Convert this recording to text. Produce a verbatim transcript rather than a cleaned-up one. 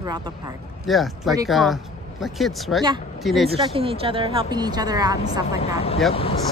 Throughout the park. Yeah, like cool. uh, like kids, right? Yeah, teenagers. Instructing each other, helping each other out and stuff like that. Yep.